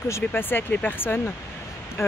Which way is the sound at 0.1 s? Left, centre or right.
Left.